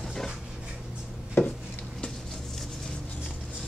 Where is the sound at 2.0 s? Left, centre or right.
Centre.